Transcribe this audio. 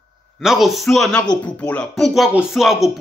Nakoswa, nakopupola. Pourquoi koswa?